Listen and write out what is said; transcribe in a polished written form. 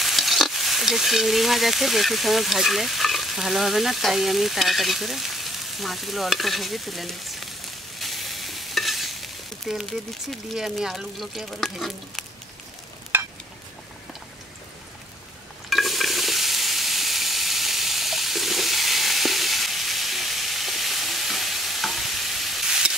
এই যে চিংড়ি মাছ আছে, বেশি সময় ভাজলে ভালো হবে না, তাই আমি তাড়াতাড়ি করে মাছগুলো অল্প ভেজে তুলে নিচ্ছি। তেল দিয়ে দিচ্ছি, দিয়ে আমি আলুগুলোকে আবার ভেজে নেব।